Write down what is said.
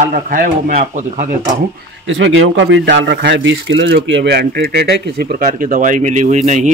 डाल रखा है वो मैं आपको दिखा देता हूँ। इसमें गेहूं का बीज डाल रखा है 20 किलो, जो कि अभी अनट्रीटेड है, किसी प्रकार की दवाई मिली हुई नहीं।